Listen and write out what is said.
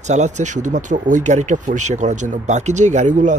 চালাচ্ছে শুধুমাত্র ওই গাড়িটা পরিষ্কার করার জন্য। বাকি যে গাড়িগুলো